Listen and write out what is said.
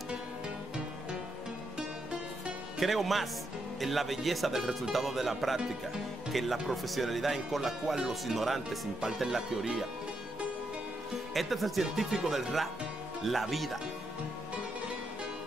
Creo más en la belleza del resultado de la práctica que en la profesionalidad con la cual los ignorantes imparten la teoría. Este es el científico del rap, la vida.